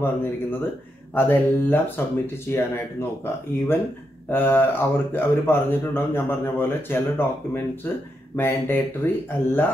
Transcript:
പറഞ്ഞിരിക്കുന്നത്. അതെല്ലാം സബ്മിറ്റ് ചെയ്യാനായിട്ട് നോക്കുക. ഈവൻ അവർ പറഞ്ഞിട്ടുണ്ടാവും, ഞാൻ പറഞ്ഞ പോലെ ചില ഡോക്യുമെന്റ്സ് മാൻഡേറ്ററി അല്ല.